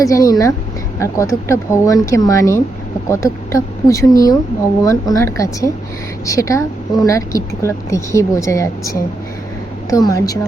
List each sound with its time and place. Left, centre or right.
0.0 s speech: centre